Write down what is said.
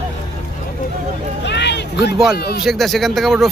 Good ball অভিষেক দা, সেখান থেকে আবার।